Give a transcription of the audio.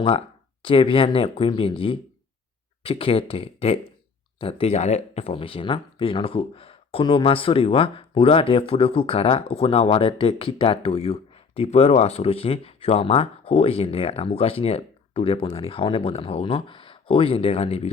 ကကျယ်ပြန့်တဲ့ကွင်းပြင်ကြီးဖြစ်ခဲ့တယ်တဲ့။ဒါသိကြတဲ့ information နော်။ပြီးရင်နောက်တစ်ခုこの祭りは村で古くから行われてきたというဒီပွဲတော်ဆိုလို့ချင်းရွာမှာဟိုးအရင်တည်းကဒါမူကာရှိနဲ့တူတဲ့ပုံစံလေးဟောင်းတဲ့ပုံစံမဟုတ်ဘူးနော်ဟိုးအရင်တည်းကနေပြီး။